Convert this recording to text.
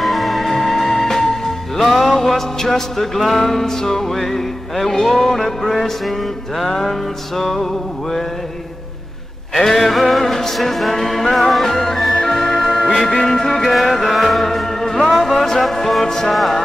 Love was just a glance away, a warm embracing dance away. Ever since the night we've been together, lovers at first sight.